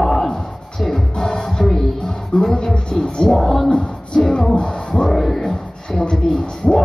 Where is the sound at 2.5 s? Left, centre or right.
Left.